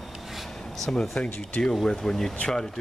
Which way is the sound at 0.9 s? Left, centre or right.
Centre.